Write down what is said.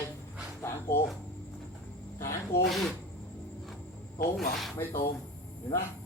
กลางโก กลางโกสิ ตรงเหรอ ไม่ตรง เห็นไหม